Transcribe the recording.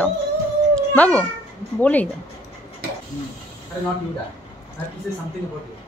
বাবু, বলেই দাও। Not you, Dad. I have to say something about you.